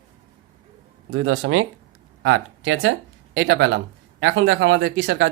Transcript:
2.8, ঠিক আছে, এটা পেলাম। এখন দেখো আমাদের কিসের কাজ।